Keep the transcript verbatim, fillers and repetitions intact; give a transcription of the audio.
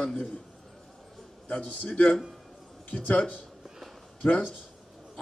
Navy. That to see them kitted, dressed,